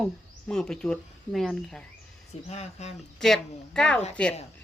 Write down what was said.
มื้อไปจุด แม่น ค่ะ 15 ค่ำ 797